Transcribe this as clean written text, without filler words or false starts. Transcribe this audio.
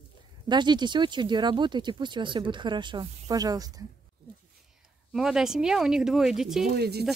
Дождитесь очереди, работайте, пусть у вас все будет хорошо. Пожалуйста. Молодая семья, у них двое детей. Двое детей.